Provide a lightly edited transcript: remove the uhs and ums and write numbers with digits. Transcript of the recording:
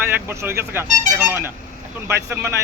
এক বছর হয়ে গেছে গা, এখন হয় না। এখন ভাইস চেয়ারম্যান।